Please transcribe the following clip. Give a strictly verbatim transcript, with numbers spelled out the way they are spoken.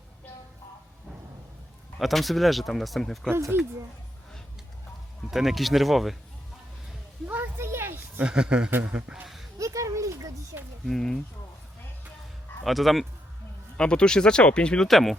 A tam sobie leży, tam następny w No klatce. Widzę. Ten jakiś nerwowy. Bo on chce jeść. Nie karmili go dzisiaj. Mm. A to tam. A bo to już się zaczęło, pięć minut temu.